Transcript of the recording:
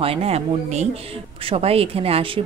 হয় না এমন নেই, সবাই এখানে আসে।